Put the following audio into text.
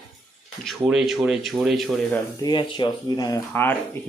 ঝরে ঝরে ঝরে ঝরে ফেলো, ঠিক আছে? অসুবিধা নেই। হাড়।